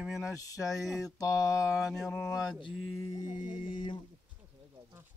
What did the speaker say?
من الشيطان الرجيم.